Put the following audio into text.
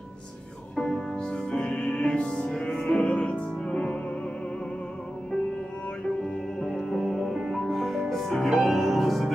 Звезды в сердце моем, звезды.